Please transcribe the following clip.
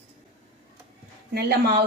நல்லா மாவு.